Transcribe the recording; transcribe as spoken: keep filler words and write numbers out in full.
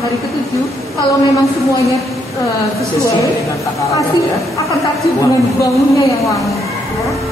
Hari ketujuh, kalau memang semuanya uh, sesuai, Sesuai dengan takarannya, pasti ya. Akan takjub dengan baunya yang wangi. Ya.